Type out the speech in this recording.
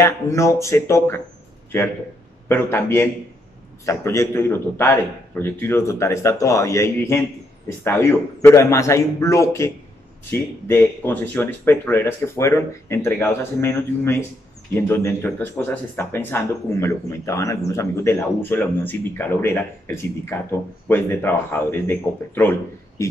No se toca, ¿cierto? Pero también está el proyecto de Hidrototare. El proyecto Hidrototare está todavía ahí vigente, está vivo, pero además hay un bloque, ¿sí?, de concesiones petroleras que fueron entregados hace menos de un mes y en donde, entre otras cosas, se está pensando, como me lo comentaban algunos amigos de la USO, de la Unión Sindical Obrera, el sindicato pues de trabajadores de Ecopetrol, y